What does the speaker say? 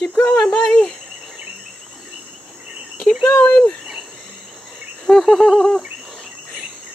Keep going, buddy. Keep going.